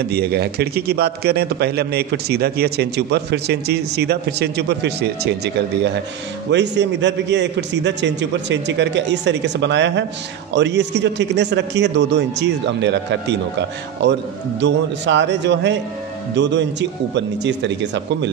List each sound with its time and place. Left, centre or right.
0.1 s a man's voice: right
6.5 s a man's voice: right